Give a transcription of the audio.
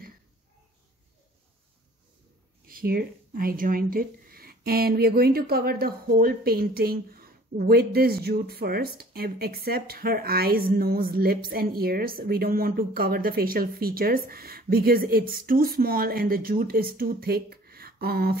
Here I joined it, and we are going to cover the whole painting with this jute first, except her eyes, nose, lips and ears. We don't want to cover the facial features because it's too small and the jute is too thick.